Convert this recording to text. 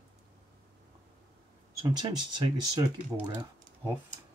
So I'm tempted to take this circuit board off.